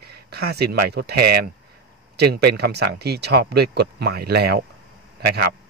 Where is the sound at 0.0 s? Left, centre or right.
Right.